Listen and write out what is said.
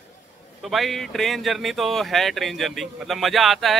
तो भाई train journey तो है, ट्रेन जर्नी मतलब मज़ा आता है।